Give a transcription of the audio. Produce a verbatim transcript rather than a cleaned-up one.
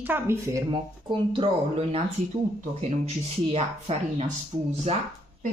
Mi fermo, controllo innanzitutto che non ci sia farina sfusa.